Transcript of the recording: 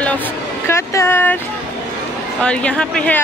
Of Qatar. और यहाँ पे है।